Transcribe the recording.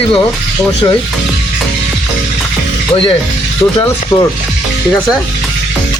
দিব অবশ্যই। ওই যে টোটাল স্পোর্ট, ঠিক আছে।